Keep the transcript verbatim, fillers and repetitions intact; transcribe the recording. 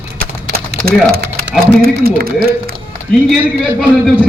சரியா? அப்படி இருக்கும்போது இங்க எதுக்கு வேட்பாளர் நிறுத்தி?